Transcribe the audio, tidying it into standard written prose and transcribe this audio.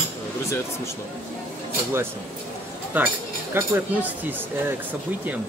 Друзья, это смешно. Согласен. Так, как вы относитесь к событиям,